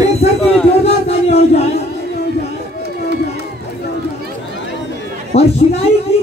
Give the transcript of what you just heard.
Sir के जोरदार तालियां हो जाए। और शिलाई की।